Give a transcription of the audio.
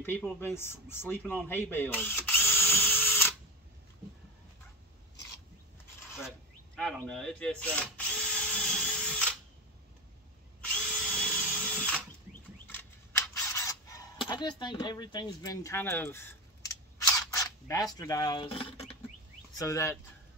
People have been sleeping on hay bales. But I don't know. It just I just think everything's been kind of bastardized so that